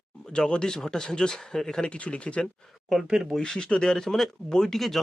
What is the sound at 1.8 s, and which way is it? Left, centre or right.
Speech, left.